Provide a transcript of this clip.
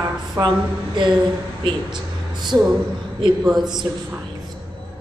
From the beach, so we both survived.